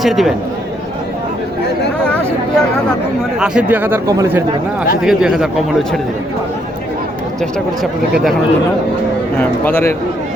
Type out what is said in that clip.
ছেড়ে দিবেন? 80 2-1 হাজার কম হলে ছেড়ে দেবেন না? 80 থেকে 2-1 হাজার কম হলে ছেড়ে দেবেন। চেষ্টা করছি আপনাদেরকে দেখানোর জন্য বাজারের।